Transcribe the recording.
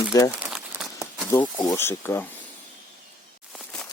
Йде до кошика.